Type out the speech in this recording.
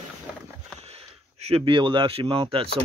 Should be able to actually mount that somewhere.